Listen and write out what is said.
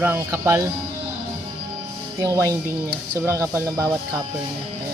Sobrang kapal. Ito yung winding niya. Sobrang kapal ng bawat copper niya. Ayan.